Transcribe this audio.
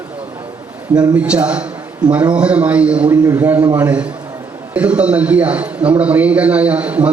നിർമ്മിച്ച മനോഹരമായ ഈ റോഡിന്റെ ഉദ്ഘാടനമാണ്. നേതൃത്വം നൽകിയ നമ്മുടെ പ്രിയങ്കരനായ.